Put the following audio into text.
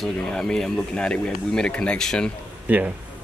Looking at me, I'm looking at it. We made a connection. Yeah.